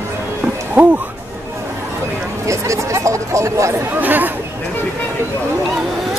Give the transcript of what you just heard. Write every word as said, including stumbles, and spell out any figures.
Whew. Feels good to just hold the cold water.